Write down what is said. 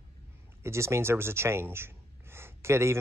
It just means there was a change. Could even